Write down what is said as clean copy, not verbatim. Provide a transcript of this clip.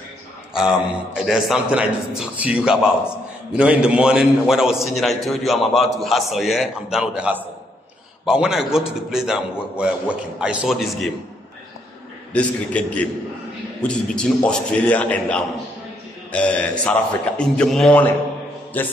There's something I need to talk to you about. You know, in the morning when I was changing, I told you I'm about to hustle, yeah? I'm done with the hustle. But when I got to the place that I'm working, I saw this game, this cricket game, which is between Australia and South Africa in the morning. Just